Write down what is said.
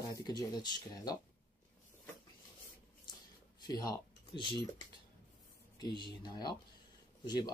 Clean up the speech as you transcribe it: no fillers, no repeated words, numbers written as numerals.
هذه كتجي على هذا الشكل هذا، فيها جيب كيجي هنايا وجيب.